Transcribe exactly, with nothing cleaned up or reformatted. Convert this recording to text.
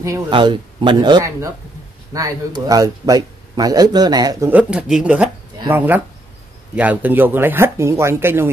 Ừ, mình ướp. Nay thử bữa. Ừ, bị mà ướp nữa nè, con ướp thịt gì cũng được hết. Dạ. Ngon lắm. Giờ con vô con lấy hết những qua cái.